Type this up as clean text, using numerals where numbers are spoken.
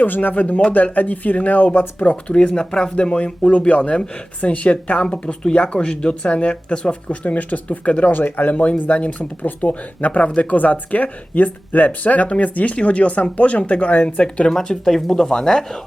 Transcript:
Że nawet model Edifier NeoBuds Pro, który jest naprawdę moim ulubionym, w sensie tam po prostu jakość do ceny, te słuchawki kosztują jeszcze stówkę drożej, ale moim zdaniem są po prostu naprawdę kozackie, jest lepsze. Natomiast jeśli chodzi o sam poziom tego ANC, który macie tutaj wbudowane,